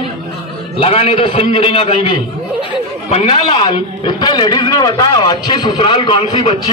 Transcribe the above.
लगा नहीं तो सिम गिरेगा कहीं भी। पन्नालाल, इतने लेडीज ने बताओ अच्छी ससुराल कौन सी बच्ची।